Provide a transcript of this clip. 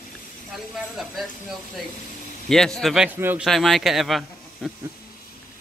Calimero, the best milkshake. Yes, the best milkshake maker ever.